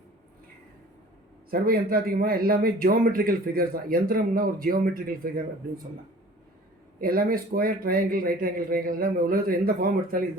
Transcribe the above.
சர்வ யந்திராத்மிகமாக எல்லாமே geometrical figure தான். யந்திரம்னா ஒரு ஜியோமெட்ரிக்கல் ஃபிகர் அப்படின்னு சொன்னால் எல்லாமே square, triangle, right angle triangle தான். உலகத்தில் எந்த ஃபார்ம் எடுத்தாலும்.